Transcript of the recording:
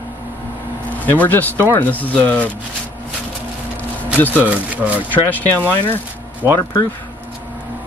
And we're just storing. This is just a trash can liner, waterproof.